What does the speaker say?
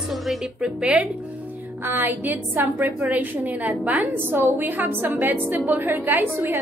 Already prepared. I did some preparation in advance. So we have some vegetable here, guys. We have